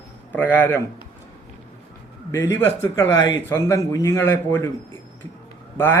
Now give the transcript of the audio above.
പ്രകാരം ബലിവസ്തുക്കളായി സ്വന്തം കുഞ്ഞുങ്ങളെ പോലും.